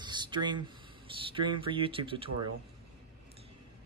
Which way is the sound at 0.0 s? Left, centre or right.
Centre.